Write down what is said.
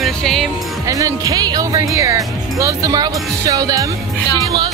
Shame. And then Kate over here loves the marble to show them. She loves